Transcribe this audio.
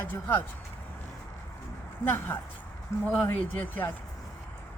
Chodź. No chodź, moje dzieciaki.